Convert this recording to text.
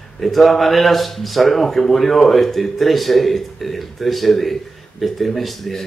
De todas maneras, sabemos que murió el 13 de este mes de